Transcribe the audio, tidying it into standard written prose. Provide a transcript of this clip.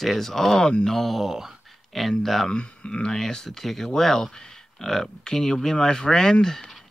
Says, "Oh, no." And I asked the ticket, "Well, can you be my friend?"